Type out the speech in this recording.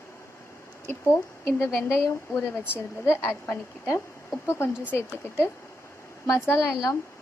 இப்போது இந்த வெந்தயம் ஊற வச்சுருந்ததை ஆட் பண்ணிக்கிட்டேன். உப்பு கொஞ்சம் சேர்த்துக்கிட்டு மசாலா எல்லாம்.